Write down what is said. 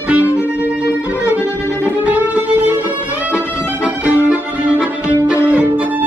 (no speech)